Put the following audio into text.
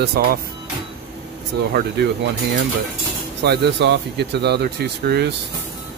This off. It's a little hard to do with one hand, but slide this off, you get to the other two screws.